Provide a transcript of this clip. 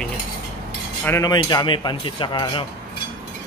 Ano naman yung chami? Pansit saka ano?